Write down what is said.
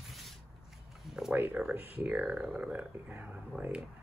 The white over here, a little bit white.